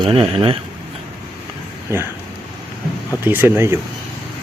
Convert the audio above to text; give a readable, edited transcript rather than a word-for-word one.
นะเนี่ยเห็นไหม เนี่ย เขาตีเส้นไว้อยู่